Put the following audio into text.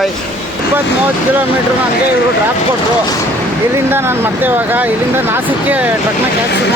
20-30 kilometre ನನಗೆ ಇವರು drop ಕೊಟ್ಟರು. ಇಲ್ಲಿಂದ ನಾನು ಮತ್ತೆ ಇವಾಗ ಇಲ್ಲಿಂದ ನಾಸಿಕ್ಗೆ ಟ್ರಕ್ನ ಕ್ಯಾಚ್.